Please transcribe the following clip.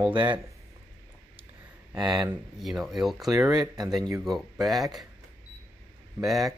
All that, and it'll clear it, and then you go back, back.